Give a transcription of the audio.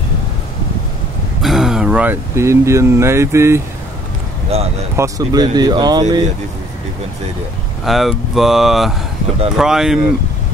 Right, the Indian Navy, possibly the army, Area. This is defense area. Have the prime.